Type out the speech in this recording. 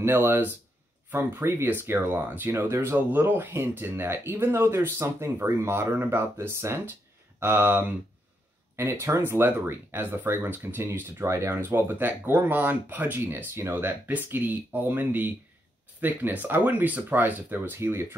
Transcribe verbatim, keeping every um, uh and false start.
Vanillas from previous Guerlains. You know, there's a little hint in that, even though there's something very modern about this scent, um, and it turns leathery as the fragrance continues to dry down as well, but that gourmand pudginess, you know, that biscuity, almondy thickness, I wouldn't be surprised if there was heliotrope.